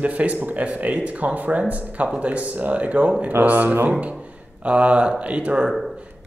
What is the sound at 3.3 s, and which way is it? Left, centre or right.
Speech, right.